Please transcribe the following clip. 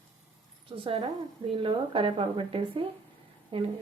చూసారా, దీనిలో కరివేపాకు పెట్టేసి నేను.